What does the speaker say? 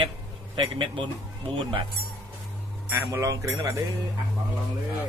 แต่กเม็ดบนบูนบาท อ่ะมาลองกรึงนะบาทเด้ออ่ะลองเลย